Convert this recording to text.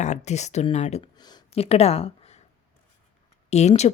ప్రార్థిస్తున్నాడు. ఇక్కడ ఏం